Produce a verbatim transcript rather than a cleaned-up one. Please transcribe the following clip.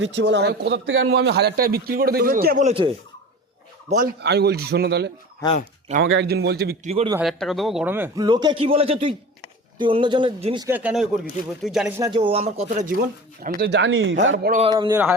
দিচ্ছি বল। আমার আমি কোথার থেকে আনবো? আমি হাজার টাকা বিক্রি করে দিয়েছি। তোকে কে বলেছে বল? আমি বলছি শোনো তাহলে। হ্যাঁ। আমাকে একজন বলছে বিক্রি করবি, হাজার টাকা দেবো গরমে। লোকে কি বলেছে? তুই তুই অন্যজনের জিনিসকে কেন এ করবি? তুই তুই জানিস না যে ও আমার কতটা জীবন? আমি তো জানি, তারপরেও ভাবলাম যে।